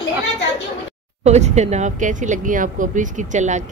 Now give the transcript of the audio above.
लेना चाहती हूँ। ओ जनाब, कैसी लगी आपको अबरीश की चालाकी?